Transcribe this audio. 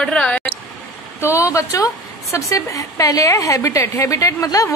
रहा है। तो बच्चों सबसे पहले है हैबिटेट। हैबिटेट मतलब।